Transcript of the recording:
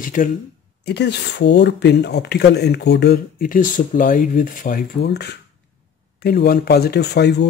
Digital. It is 4-pin optical encoder. It is supplied with 5 volt. Pin 1 positive 5 volt.